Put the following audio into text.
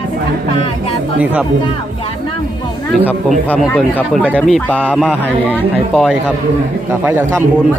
นี่ครับ นี่ครับ ผมพามาเบิ่งครับ เพิ่นก็จะมีปลามาให้ปล่อยครับ ถ้าใครอยากทำบุญ